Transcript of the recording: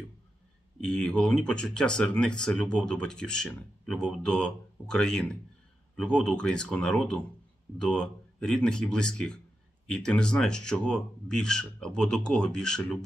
І головні почуття серед них – це любов до батьківщини, любов до України, любов до українського народу, до рідних і близьких. І ти не знаєш, чого більше або до кого більше любов.